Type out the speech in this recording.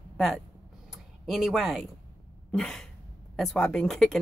But anyway, that's why I've been kicking.